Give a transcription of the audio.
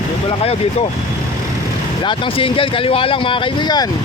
Dito lang kayo, dito. Lahat ng single, kaliwa lang mga kaibigan.